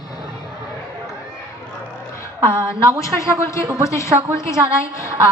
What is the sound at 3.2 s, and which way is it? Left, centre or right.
A woman's voice, left.